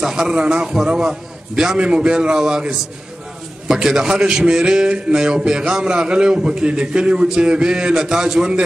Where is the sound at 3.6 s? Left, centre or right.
Centre.